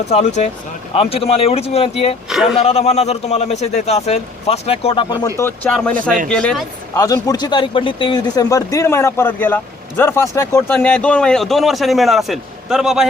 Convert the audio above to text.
चालूच आहे. आमची तुम्हाला एवढीच विनंती आहे, या नराधमांना जर तुम्हाला मेसेज द्यायचा असेल, fast track court आपण म्हणतो, 4 महिने साहेब गेले, अजून पुढची तारीख पडली 23 डिसेंबर, 1.5 महिना परत गेला. जर फास्ट ट्रॅक कोर्टचा न्याय 2 वर्षांनी मिळणार असेल तर बाबा.